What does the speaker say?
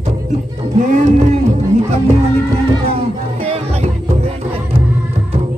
Train निकलने वाली train को।